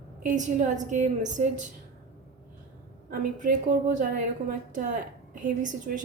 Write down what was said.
এই ছিল আজকে মেসেজ। আমি প্রে করব যারা এরকম একটা হেভি সিচুয়েশন।